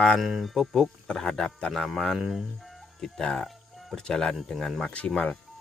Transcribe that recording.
Pupuk terhadap tanaman tidak berjalan dengan maksimal.